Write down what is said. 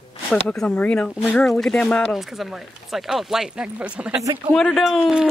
But focus on Marina. Oh my girl, look at that model. Because I'm like, it's like, oh, light. I can focus on that. It's like, what are those?